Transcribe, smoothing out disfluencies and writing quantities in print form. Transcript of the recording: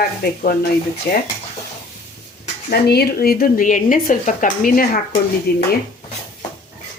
ಆಗಬೇಕು ಅನ್ನೋ ಇದಕ್ಕೆ ನಾನು ಇದು ಎಣ್ಣೆ ಸ್ವಲ್ಪ ಕಮ್ಮಿನೇ ಹಾಕ್ಕೊಂಡಿದ್ದೀನಿ.